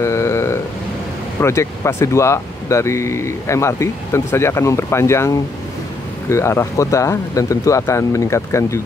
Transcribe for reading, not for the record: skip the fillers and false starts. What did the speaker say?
Proyek fase 2 dari MRT tentu saja akan memperpanjang ke arah kota dan tentu akan meningkatkan juga.